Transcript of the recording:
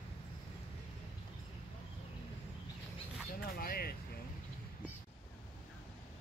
现在来也行。